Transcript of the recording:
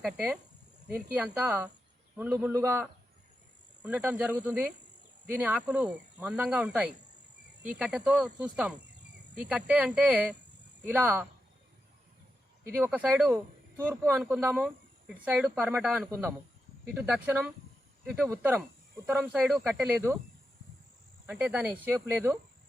కట్టే దీనికి అంతా ముళ్ళు ముళ్ళుగా ఉండటం జరుగుతుంది. దీని ఆకులు మందంగా ఉంటాయి. ఈ కట్టెతో చూస్తాము. ఈ కట్టె అంటే ఇలా ఇది ఒక సైడు తూర్పు అనుకుందాము, ఇటు సైడు పరమట అనుకుందాము, ఇటు దక్షిణం, ఇటు ఉత్తరం. ఉత్తరం సైడు కట్టె లేదు, అంటే దాని షేప్ లేదు.